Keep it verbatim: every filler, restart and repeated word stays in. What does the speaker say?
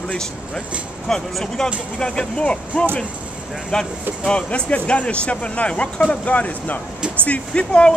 Revelation, right? So we got we got to get more proven that. Uh, let's get Daniel seven nine. What color God is now? See, people always.